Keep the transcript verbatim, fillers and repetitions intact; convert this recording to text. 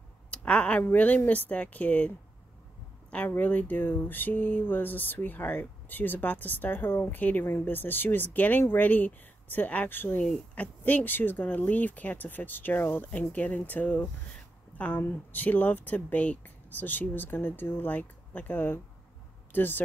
I, I really miss that kid. I really do. She was a sweetheart. She was about to start her own catering business. She was getting ready to actually, I think she was gonna leave Cantor Fitzgerald and get into, um, she loved to bake. So she was gonna do like, like a dessert.